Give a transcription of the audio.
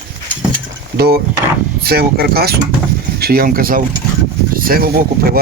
До цього каркасу, що я вам казав, з цього боку.